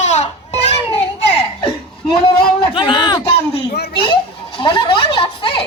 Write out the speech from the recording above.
কান্দেন কে? মনে রং লাগছে, কান্দি। কি মনে রং লাগছে?